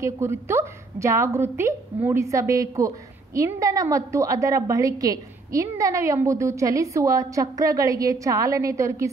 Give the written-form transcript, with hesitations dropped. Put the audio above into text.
ಕುರಿತು ಜಾಗೃತಿ ಮೂಡಿಸಬೇಕು. ಇಂಧನ ಮತ್ತು ಅದರ ಬಳಕೆ. ಇಂಧನವೆಂಬುದು ಚಲಿಸುವ ಚಕ್ರಗಳಿಗೆ ಚಾಲನೆ.